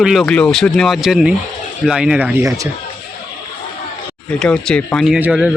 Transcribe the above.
লোক ওষুধ নেওয়ার জন্যে লাইনে দাঁড়িয়ে আছে। এটা হচ্ছে পানীয় জলের।